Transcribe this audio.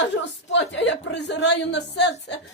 Господь, а я призираю на все це.